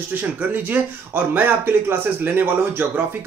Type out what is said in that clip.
Registration कर लीजिए और मैं आपके लिए क्लासेस लेने वाला हूं ज्योग्राफी।